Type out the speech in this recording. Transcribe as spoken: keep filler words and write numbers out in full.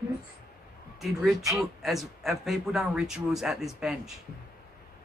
Did ritual as have people done rituals at this bench?